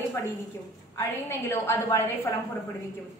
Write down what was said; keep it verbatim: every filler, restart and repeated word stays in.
അതേപടിയിരിക്കും. അഴിയുന്നെങ്കിലോ അത് വളരെ ഫലം പുറപ്പെടുവിക്കും.